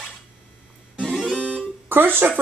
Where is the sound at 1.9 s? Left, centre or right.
Right.